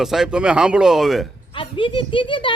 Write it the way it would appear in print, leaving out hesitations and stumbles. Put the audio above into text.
સાહેબ, તમે સાંભળો હવે. આ બીજી ત્રીજી.